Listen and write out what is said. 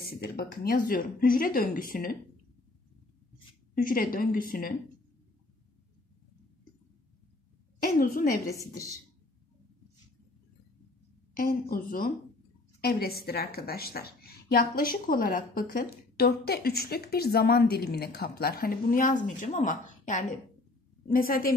Bakın yazıyorum. Hücre döngüsünün en uzun evresidir. En uzun evresidir arkadaşlar. Yaklaşık olarak bakın 4'te 3'lük bir zaman dilimini kaplar. Hani bunu yazmayacağım ama yani mesela